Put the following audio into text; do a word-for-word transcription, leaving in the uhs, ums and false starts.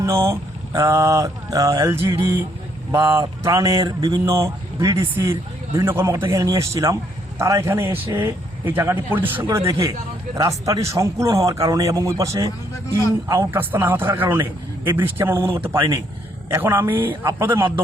বিভিন্ন এলজিইডি বা ত্রাণের বিভিন্ন বিডিসির বিভিন্ন কর্মকর্তা এখানে নিয়ে এসেছিলাম। তারা এখানে এসে এই জায়গাটি পরিদর্শন করে দেখে রাস্তাটি সংকুলন হওয়ার কারণে এবং ওই পাশে ইন আউট রাস্তা না থাকার কারণে এই ব্রিজটি আমরা অনুমোদন করতে পারিনি। এখন আমি আপনাদের মাধ্যমে।